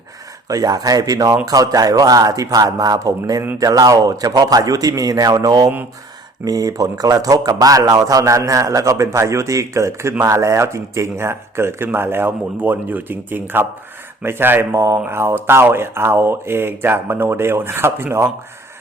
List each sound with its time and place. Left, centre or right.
0.4 s a man's voice: right
14.8 s speech: right
15.0 s speech: right